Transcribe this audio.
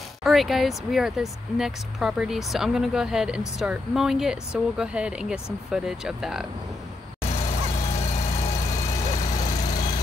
Alright guys, we are at this next property, so I'm gonna go ahead and start mowing it, so we'll go ahead and get some footage of that.